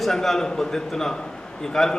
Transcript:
సంఘాలు పెద్ద ఎత్తున ఈ కార్యక్రమం.